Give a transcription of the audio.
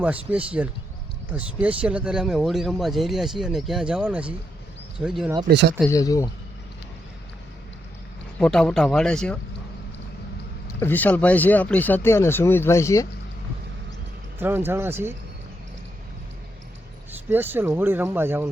Special તો special અત્યારે અમે હોળી રમવા જઈ રહ્યા છીએ અને ક્યાં જવાના છીએ જોઈ જો ને. આપણી સાથે છે, જુઓ, ફોટા ફોટા વાળે છે. વિશાલભાઈ છે આપણી સાથે અને સુમિતભાઈ છે, ત્રણ જણા છીએ. સ્પેશિયલ હોળી રમવા જવાનું.